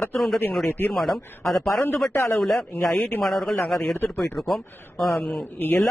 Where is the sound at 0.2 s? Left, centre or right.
Centre.